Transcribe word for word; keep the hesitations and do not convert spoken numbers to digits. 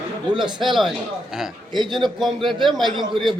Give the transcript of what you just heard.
গরুগুলো সেল হয় না, হ্যাঁ। এই জন্য কম রেটে মাইকিং করিয়ে।